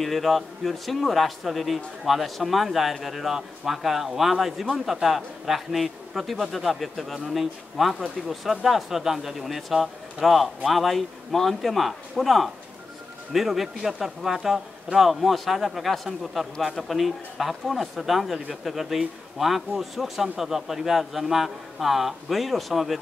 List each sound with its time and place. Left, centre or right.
0.0 s a man's voice: centre